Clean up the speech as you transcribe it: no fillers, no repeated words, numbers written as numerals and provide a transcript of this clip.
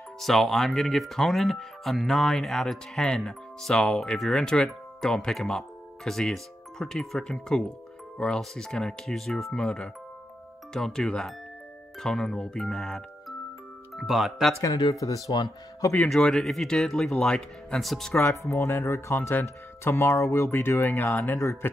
So I'm going to give Conan a 9 out of 10. So if you're into it, go and pick him up, because he is pretty freaking cool. Or else he's going to accuse you of murder. Don't do that. Conan will be mad. But that's going to do it for this one. Hope you enjoyed it. If you did, leave a like and subscribe for more Nendoroid content. Tomorrow we'll be doing Nendoroid.